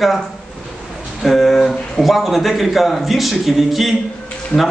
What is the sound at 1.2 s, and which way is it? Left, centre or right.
A man's voice, centre.